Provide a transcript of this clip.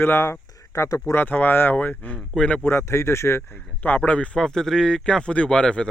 પેલા કાં તો પૂરા થવા આવ્યા હોય, કોઈને પૂરા થઈ જશે. થઈ જશે. તો આપણા વિશ્વાસ તેત્રી ક્યાં સુધી ઊભા રહેશે?